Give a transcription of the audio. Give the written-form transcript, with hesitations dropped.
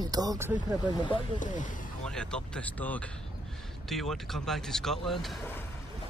Dogs, how can I bring them back with me? I want to adopt this dog. Do you want to come back to Scotland?